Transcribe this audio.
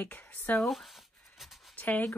Like so. Tag.